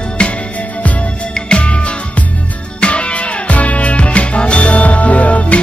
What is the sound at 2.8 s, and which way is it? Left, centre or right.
Music, left.